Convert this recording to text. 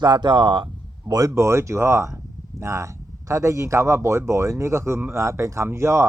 ตาจะ บ่อยบ่อยจุฮอนะถ้าได้ยินคำว่าบ่อยบ่อยนี่ก็คือเป็นคำย่อ